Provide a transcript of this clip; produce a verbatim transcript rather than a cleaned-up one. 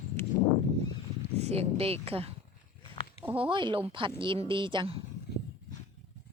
เสียงเด็กค่ะ โอ้ย ลมพัดเย็นดีจัง